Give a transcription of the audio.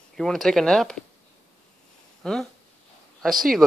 You want to take a nap? Hmm? I see you.